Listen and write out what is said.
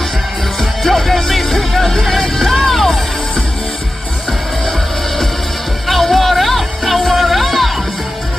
Don't let me to the I wanna, I wanna.